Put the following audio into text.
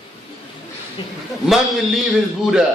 Man will leave his Buddha.